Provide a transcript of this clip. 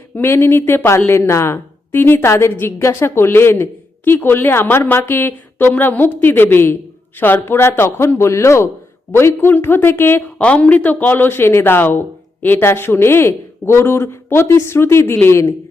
মেনে নিতে পারলেন না। তিনি তাদের জিজ্ঞাসা করলেন, কি করলে আমার মাকে তোমরা মুক্তি দেবে? সর্পরা তখন বলল, বৈকুণ্ঠ থেকে অমৃত কলস এনে দাও। এটা শুনে গরুর প্রতিশ্রুতি দিলেন।